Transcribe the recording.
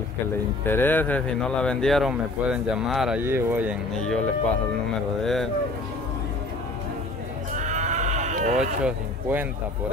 Que le interese, si no la vendieron, me pueden llamar allí, oyen, y yo les paso el número de él. 850 por